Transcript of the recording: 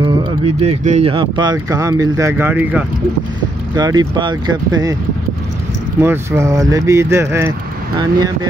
अभी देखते हैं यहाँ पार्क कहाँ मिलता है गाड़ी का, गाड़ी पार्क करते हैं। मोस्टवा वाले भी इधर हैं, आनिया भी।